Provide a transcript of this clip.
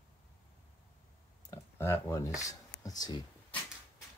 That one is, let's see.